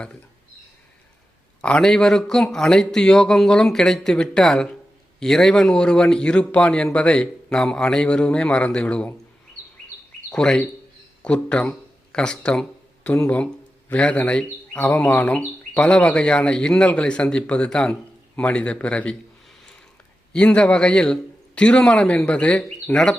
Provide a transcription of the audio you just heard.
அனைவருக்கும் அனைத்து யோகங்களும் கிடைத்துவிட்டால் இறைவன் ஒருவன் இருப்பான் என்பதை நாம் அனைவருமே மறந்து விடுவோம். குறை, குற்றம், கஷ்டம், துன்பம், வேதனை, அவமானம், பல வகையான இன்னல்களை சந்திப்பது தான் மனித பிறவி. இந்த வகையில் திருமணம் என்பது.